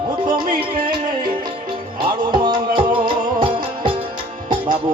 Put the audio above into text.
હું તો મીઠે નહીં આળું માંગળો બાબુ.